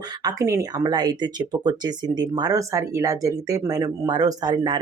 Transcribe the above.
అక్కినేని అమల అయితే చెప్పుకొచ్చేసింది. మరోసారి ఇలా జరిగితే మనం మరోసారి నా.